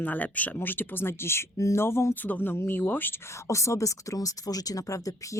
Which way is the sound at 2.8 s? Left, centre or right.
Left.